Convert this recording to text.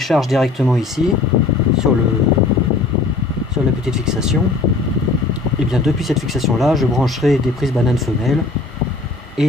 Charge directement ici, sur la petite fixation. Et bien depuis cette fixation là, je brancherai des prises bananes femelles et